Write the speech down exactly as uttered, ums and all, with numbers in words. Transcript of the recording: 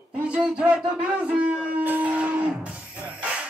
D J drop the music!